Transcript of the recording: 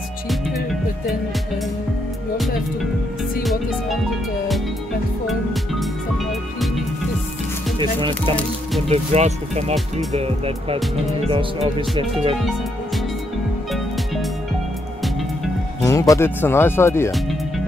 Cheaper, but then you also have to see what is under the platform, somehow cleaning this. Yes, when it comes, when the grass will come up through that platform, you also obviously have to work. But it's a nice idea.